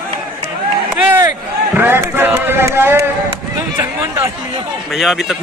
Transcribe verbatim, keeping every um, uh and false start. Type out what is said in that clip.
Track पे कोई ना जाए। भैया अभी तक।